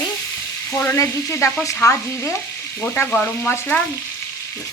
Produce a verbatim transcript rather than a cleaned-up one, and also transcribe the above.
ফোড়নে দিচ্ছি দেখো সা জিরে, গোটা গরম মশলা।